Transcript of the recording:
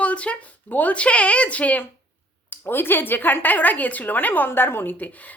বলছে? বলছে যে ওই যে যেখানটায় ওরা গিয়েছিল, মানে মন্দারমণিতে।